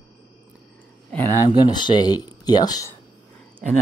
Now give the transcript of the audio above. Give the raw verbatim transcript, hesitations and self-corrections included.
And I'm gonna say yes. And